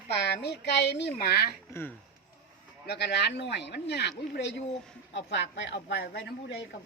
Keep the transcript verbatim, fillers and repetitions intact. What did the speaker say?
ป่ามีไก่มีหมา อืม แล้วก็หลานน้อย มันยากอุ้ยผู้ใดอยู่เอาฝากไปเอาไปไว้น้ำผู้ใดก็